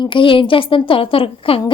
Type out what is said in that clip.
ఇంకా ఏం చేస్తాను, త్వర త్వరగా కంగారు.